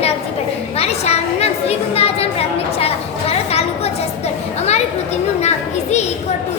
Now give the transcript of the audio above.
નાગજીભાઈ. મારી શાળાનું નામ શ્રી ગુંદાજામ પ્રાથમિક શાળા. મારો તાલુકો જસદણ. અમારી કૃતિનું નામ easy eco to.